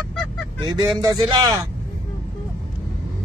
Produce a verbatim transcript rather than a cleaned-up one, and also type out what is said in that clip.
B B M daw sila.